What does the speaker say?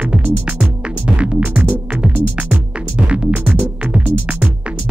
(no speech)